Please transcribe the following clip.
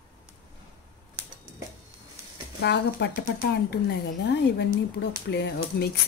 బాగా పట్టపట్ట అంటున్నాయి కదా ఇవన్నీ. ఇప్పుడు ఒక మిక్సీ.